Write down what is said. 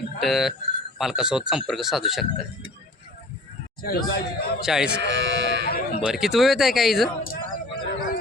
मालकासोबत संपर्क साधू शकता. 40. बरं, किती वेळ आहे काय हिचं?